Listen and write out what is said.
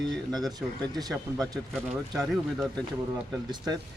नगरसेवक त्यांच्याशी आपण बातचीत करणार आहोत. चारही उमेदवार त्यांच्याबरोबर आपल्याला दिसत आहेत.